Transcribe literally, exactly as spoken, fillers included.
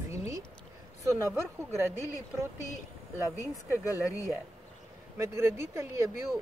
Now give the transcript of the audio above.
Zimi so na vrhu gradili protilavinske galerije. Med graditelji je bil.